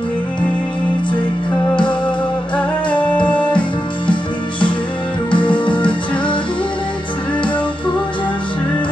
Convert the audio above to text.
你最可爱，你是我这一辈子都不想失。